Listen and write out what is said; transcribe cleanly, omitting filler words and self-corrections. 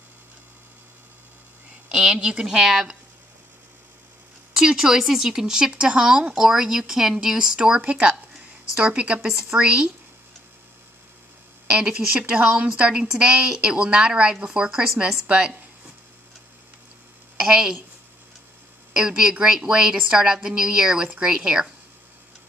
And you can have two choices. You can ship to home or you can do store pickup. Store pickup is free. And if you ship to home starting today, it will not arrive before Christmas, but hey, it would be a great way to start out the new year with great hair.